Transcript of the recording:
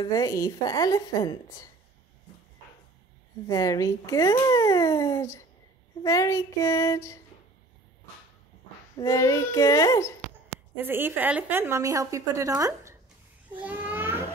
The E for elephant. Very good. Very good. Very good. Is it E for elephant? Mommy help you put it on? Yeah.